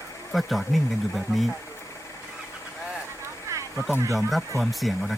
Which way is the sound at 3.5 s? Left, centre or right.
Right.